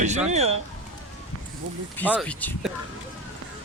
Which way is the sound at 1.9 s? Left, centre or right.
Centre.